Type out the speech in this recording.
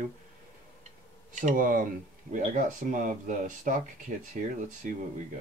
So I got some of the stock kits here. Let's see what we got.